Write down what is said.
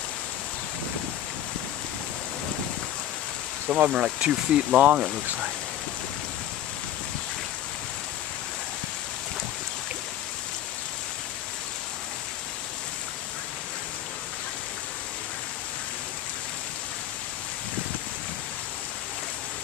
Some of them are like 2 feet long, it looks like.